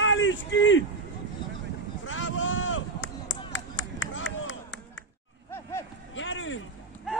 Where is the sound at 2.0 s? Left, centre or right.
Left.